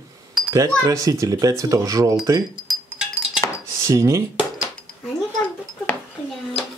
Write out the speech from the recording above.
5 красителей, 5 цветов. Желтый, синий. Они как будто пляют.